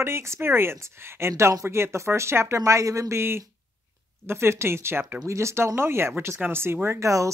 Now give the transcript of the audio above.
The experience. And don't forget, the first chapter might even be the 15th chapter. We just don't know yet. We're just going to see where it goes.